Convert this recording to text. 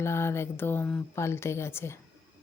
একদম পাল্টে গেছে।